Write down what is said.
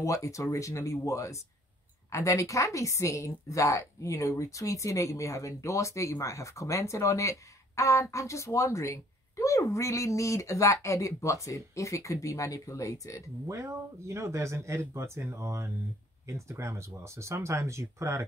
What it originally was. And then it can be seen that, you know, retweeting it, you may have endorsed it, you might have commented on it. And I'm just wondering, do we really need that edit button if it could be manipulated? Well, you know, there's an edit button on Instagram as well. So sometimes you put out a